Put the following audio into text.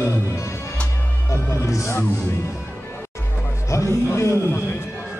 Aparecida, Rainha.